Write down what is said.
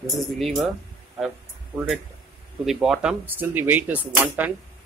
This is the lever. I have pulled it to the bottom. Still the weight is 1 ton.